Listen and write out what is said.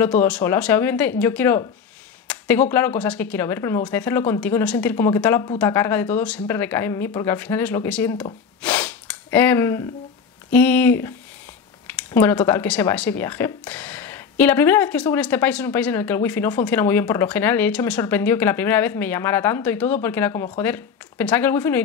Todo sola. O sea, obviamente yo quiero, tengo claro cosas que quiero ver, pero me gustaría hacerlo contigo y no sentir como que toda la puta carga de todo siempre recae en mí, porque al final es lo que siento. Y bueno, total, que se va ese viaje. Y la primera vez que estuve en este país es un país en el que el wifi no funciona muy bien por lo general. De hecho, me sorprendió que la primera vez me llamara tanto y todo, porque era como, joder, pensaba que el wifi no